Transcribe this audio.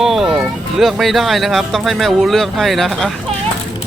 เลือกไม่ได้นะครับ ต้องให้แม่อูเลือกให้นะอ่ะ